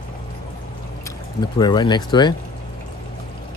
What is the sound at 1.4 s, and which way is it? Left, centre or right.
Speech, centre.